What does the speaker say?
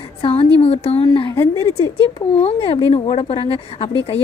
சாந்தி முகூர்த்தம் நடந்துருச்சு, போங்க அப்படின்னு ஓட போகிறாங்க. அப்படியே கையை.